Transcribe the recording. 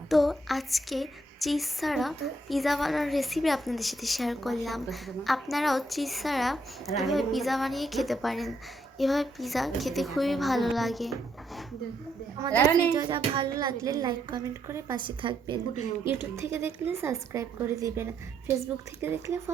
তো আজকে চিজ ছাড়া পিৎজা বানানোর রেসিপি আপনাদের সাথে শেয়ার করলাম। আপনারাও চিজ ছাড়া এভাবে পিৎজা বানিয়ে খেতে পারেন। এভাবে পিৎজা খেতে খুবই ভালো লাগে। আমাদের ভিডিওটা ভালো লাগলে লাইক কমেন্ট করে পাশে থাকবেন। ইউটিউব থেকে দেখলে সাবস্ক্রাইব করে দিবেন, ফেসবুক থেকে দেখলে।